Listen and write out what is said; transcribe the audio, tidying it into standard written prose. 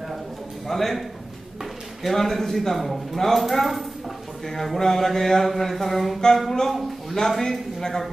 ¿Vale? ¿Qué más necesitamos? Una hoja, porque en alguna habrá que realizar algún cálculo, un lápiz y una calculadora.